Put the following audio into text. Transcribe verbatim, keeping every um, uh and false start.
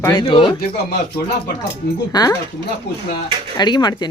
ಇದು ಹಾಂ, ಅಡುಗೆ ಮಾಡ್ತೀನಿ.